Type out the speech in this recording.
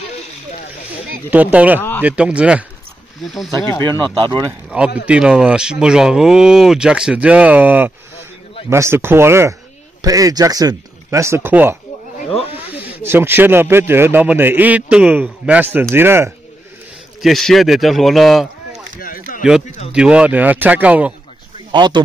Tua tau na, nce coob ntxiv na. Ob kwv tij no muaj zog, Jackson thiab Master Khua na. Peb Jackson, Master Khua. Xyoo tshiab no peb tseem nominate ib tug Master ntxiv na. Cia siab tias cov hluas no yuav tag cao ob tug.